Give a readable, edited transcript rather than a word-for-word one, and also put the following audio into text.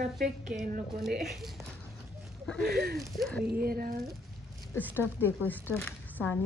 Pack किया इन लोगों ने। ये रहा स्टफ, देखो स्टफ सानी।